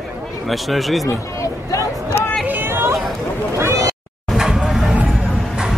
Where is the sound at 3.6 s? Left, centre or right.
Right.